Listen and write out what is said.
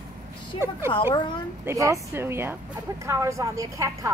Does she have a collar on? They both do, yeah. I put collars on. They're cat collars.